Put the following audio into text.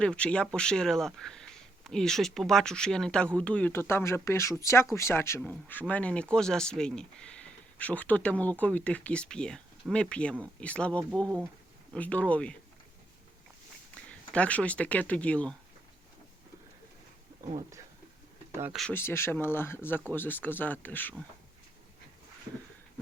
Чи я поширила. І щось побачу, що я не так годую, то там вже пишуть всяку всячину, що в мене не кози, а свині. Що хто те молоко від тих кіз п'є. Ми п'ємо. І слава Богу, здорові. Так що ось таке то діло. От. Так, щось я ще мала за кози сказати, що.